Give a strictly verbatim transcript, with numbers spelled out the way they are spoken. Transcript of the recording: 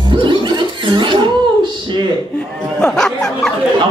Oh, shit.